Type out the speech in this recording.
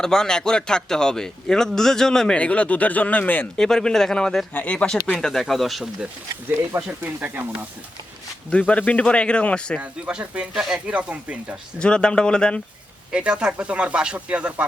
বান accurate থাকতে হবে। এগুলো দুধের জন্য মেন। এগুলো দুধের জন্য মেন। এবারে পিনটা দেখেন আমাদের। হ্যাঁ, এই পাশের প্রিন্টটা দেখাও দর্শকদের যে এই পাশের প্রিন্টটা কেমন আছে। দুই পারে প্রিন্ট পরে একই রকম আসছে। হ্যাঁ, দুই পাশের প্রিন্টটা একই রকম প্রিন্ট আসছে। জোড়ার দামটা বলে দেন। এটা থাকবে তোমার 62,500।